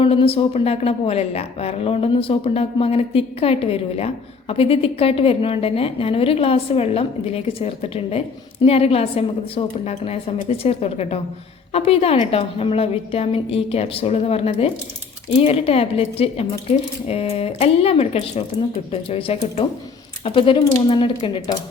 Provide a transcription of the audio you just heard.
കൊണ്ടൊന്നും സോപ്പ് ഉണ്ടാക്കണ പോലെയല്ല. വേറെ കൊണ്ടൊന്നും സോപ്പ് ഉണ്ടാക്കുമ്പോൾ അങ്ങനെ തിക്കായിട്ട് വരില്ല. അപ്പോൾ ഇത് തിക്കായിട്ട് വരുന്നതുകൊണ്ട് തന്നെ ഞാനൊരു ഗ്ലാസ് വെള്ളം ഇതിലേക്ക് ചേർത്തിട്ടുണ്ട്. ഇനി അര ഗ്ലാസ് നമുക്കിത് സോപ്പ് ഉണ്ടാക്കുന്ന സമയത്ത് ചേർത്ത് കൊടുക്കാം കേട്ടോ. അപ്പോൾ ഇതാണ് കേട്ടോ നമ്മളെ vitamin E capsule എന്ന് പറഞ്ഞത്. ഈ ഒരു ടാബ്ലറ്റ് നമുക്ക് എല്ലാ മെഡിക്കൽ ഷോപ്പിൽ നിന്നും കിട്ടും, ചോദിച്ചാൽ കിട്ടും. അപ്പോൾ ഇതൊരു 3 എണ്ണം എടുക്കുന്നുണ്ട് കേട്ടോ.